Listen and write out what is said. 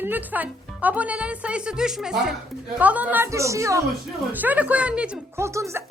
Lütfen. Abonelerin sayısı düşmesin. Balonlar düşüyor. Şöyle koy anneciğim. Koltuğunuza.